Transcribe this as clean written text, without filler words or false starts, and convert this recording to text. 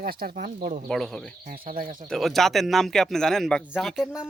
গাছটার পান বড় হবে। বড় হবে। হ্যাঁ, সাদা গাছটার। তো ও জাতের নাম কি আপনি জানেন বা কি? জাতের নাম?